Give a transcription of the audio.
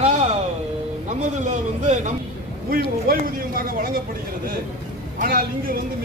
நமதுல வந்து நம் ஓய்வூதியமாக வழங்கப்படுகிறது. ஆனால் இங்கு வந்து.